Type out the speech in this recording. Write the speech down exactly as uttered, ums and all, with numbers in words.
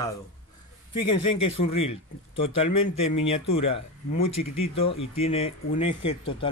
Fíjense en que es un reel totalmente en miniatura, muy chiquitito y tiene un eje totalmente.